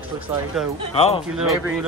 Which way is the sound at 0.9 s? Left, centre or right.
Centre.